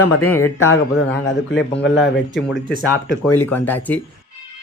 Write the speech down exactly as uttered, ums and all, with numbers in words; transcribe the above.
பார்த்தீங்கன்னா எட்டு ஆக போகுது. நாங்கள் அதுக்குள்ளேயே பொங்கல்லாம் வச்சு முடித்து சாப்பிட்டு கோயிலுக்கு வந்தாச்சு.